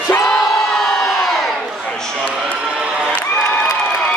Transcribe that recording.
Nice shot by the Yellow.